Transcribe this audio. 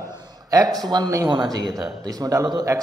x1 नहीं होना चाहिए था, तो इसमें डालो तो।